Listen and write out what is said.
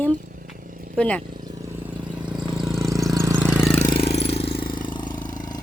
ม พุ่นน่ะ